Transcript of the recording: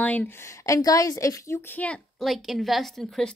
And guys, if you can't like invest in crystal